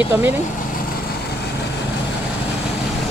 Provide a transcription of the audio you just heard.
Miren.